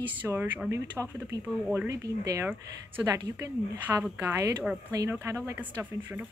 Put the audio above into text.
Research or maybe talk with the people who already been there so that you can have a guide or a plane or kind of like a stuff in front of.